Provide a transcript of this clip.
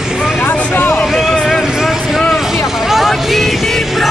Όχι.